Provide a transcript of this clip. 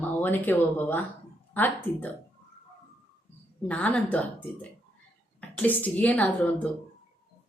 ಒನಕೆ ಓಬವ್ವ ಆಗ್ತಿದ್ದು. ನಾನಂತೂ ಆಗ್ತಿದ್ದೆ. ಅಟ್ಲೀಸ್ಟ್ ಏನಾದರೂ ಒಂದು.